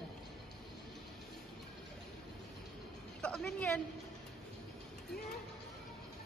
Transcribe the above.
Got a minion. Yeah.